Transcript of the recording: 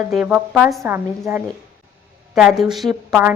देवप्पा सामील झाले. त्या दिवशी.